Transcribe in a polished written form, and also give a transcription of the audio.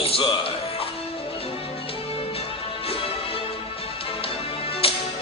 Bullseye.